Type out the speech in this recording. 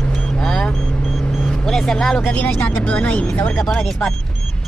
Da? Pune semnalul că vin ăștia de pe noi, se urcă pe noi din spate.